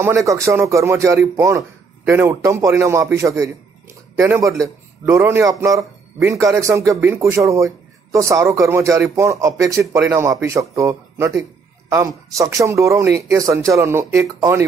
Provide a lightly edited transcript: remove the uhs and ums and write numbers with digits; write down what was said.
સામાન્ય કક્ષાનો કર્મચારી પણ તેને ઉત્તમ પરિણામ આપી શકે છે. તેને બદલે દોરવણી આપનાર બિનકાર્યક્ષમ કે બિનકુશળ હોય તો સારો કર્મચારી પણ અપેક્ષિત પરિણામ આપી શકતો નથી. આમ સક્ષમ દોરવણી એ સંચાલનનું એક અનિવાર્ય.